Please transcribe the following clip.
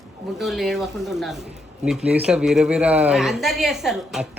బుడ్డోళ్ళు ఏడవకుండా ఉండాలి. నీ ప్లేస్లో వేరే వేరే అందరు చేస్తారు. అత్త.